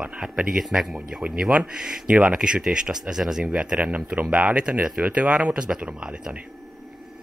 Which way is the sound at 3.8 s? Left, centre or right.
Right.